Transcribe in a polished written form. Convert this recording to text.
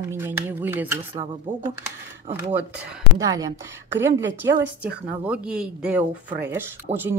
У меня не вылезло, слава богу. Вот. Далее. Крем для тела с технологией Deo Fresh. Очень